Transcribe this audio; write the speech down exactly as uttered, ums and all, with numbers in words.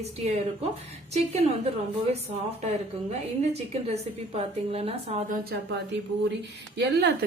டேஸ்டியாக இருக்கும். சிக்கன் வந்து ரொம்பவே சாஃப்டாக இருக்குங்க. இந்த சிக்கன் ரெசிபி பார்த்தீங்கன்னா சாதம், சப்பாத்தி, பூரி எல்லாத்துக்கும்.